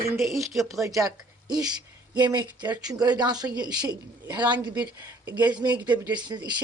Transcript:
İlk yapılacak iş yemektir. Çünkü öğleden sonra herhangi bir gezmeye gidebilirsiniz, işe.